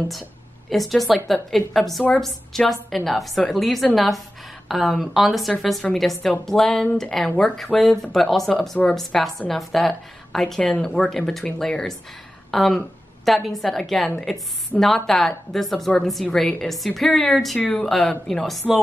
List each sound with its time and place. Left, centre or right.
0.7 s a woman's voice: centre
14.7 s a woman's voice: centre
15.0 s speech: centre
17.6 s speech: centre
17.8 s speech: centre